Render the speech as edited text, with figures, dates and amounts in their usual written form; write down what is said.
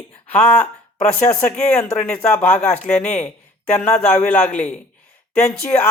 हा प्रशासकीय यंत्रणेचा भाग असल्याने त्यांना जावे लागले. त्यांची.